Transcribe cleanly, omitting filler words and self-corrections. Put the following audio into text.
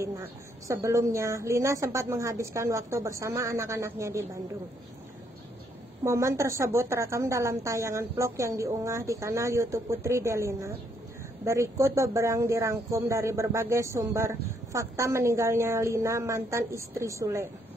Lina. Sebelumnya, Lina sempat menghabiskan waktu bersama anak-anaknya di Bandung. Momen tersebut terekam dalam tayangan vlog yang diunggah di kanal YouTube Putri Delina. Berikut beberapa dirangkum dari berbagai sumber fakta meninggalnya Lina, mantan istri Sule.